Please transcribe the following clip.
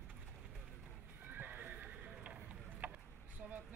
129.